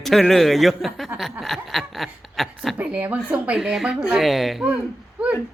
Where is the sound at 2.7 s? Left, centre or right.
Centre.